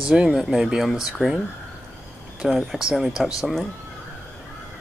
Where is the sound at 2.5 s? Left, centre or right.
Centre.